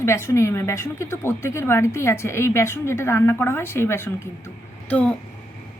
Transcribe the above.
বেসন নিয়ে নেবেন। বেসন কিন্তু প্রত্যেকের বাড়িতেই আছে, এই বেসন যেটা রান্না করা হয় সেই বেসন কিন্তু। তো।